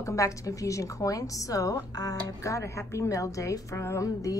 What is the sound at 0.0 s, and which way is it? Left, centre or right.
A woman's voice, left.